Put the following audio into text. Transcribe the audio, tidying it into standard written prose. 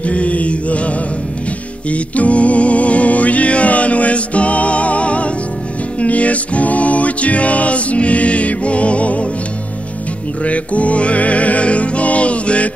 Vida y tú ya no estás, ni escuchas mi voz. Recuerdos de